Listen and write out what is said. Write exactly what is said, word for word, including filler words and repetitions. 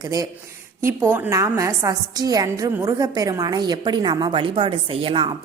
இருக்குது. இப்போ நாம சஷ்டி அன்று முருகப்பெருமானை எப்படி நாம வழிபாடு செய்யலாம்?